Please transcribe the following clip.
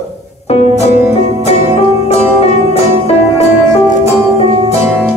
(no speech)